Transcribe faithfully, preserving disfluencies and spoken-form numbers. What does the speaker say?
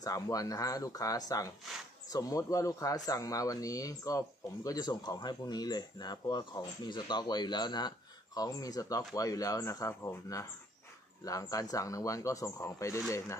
สาม วันนะฮะลูกค้าสั่ง สมมติว่าลูกค้าสั่งมาวันนี้ก็ผมก็จะส่งของให้พรุ่งนี้เลยนะเพราะว่าของมีสต็อกไว้อยู่แล้วนะของมีสต็อกไว้อยู่แล้วนะครับผมนะ หลังการสั่งหนึ่งวันก็ส่งของไปได้เลยนะ